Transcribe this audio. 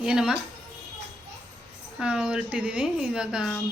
ಏನಮ್ಮ? ಹಾಂ, ಹೊರಟಿದ್ದೀವಿ ಇವಾಗ.